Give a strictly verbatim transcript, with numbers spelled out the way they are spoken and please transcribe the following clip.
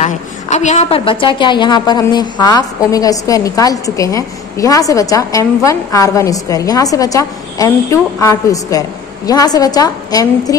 है। अब यहाँ पर बचा क्या, यहाँ पर हमने half omega square निकाल चुके हैं। यहाँ से बचा m one r one square, यहाँ से बचा m two r two square, यहाँ से बचा एम थ्री।